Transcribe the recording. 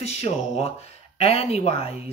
For sure. Anyways.